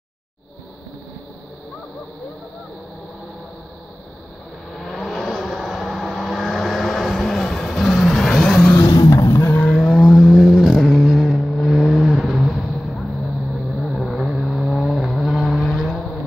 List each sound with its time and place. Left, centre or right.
4.7 s vehicle: centre
8.8 s vehicle: left
9.3 s vehicle: left
9.8 s vehicle: centre